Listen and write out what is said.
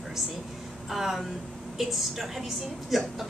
Controversy. Have you seen it? Yeah. Okay.